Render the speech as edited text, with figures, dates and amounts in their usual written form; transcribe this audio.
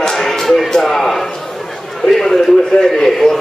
In questa prima delle due serie con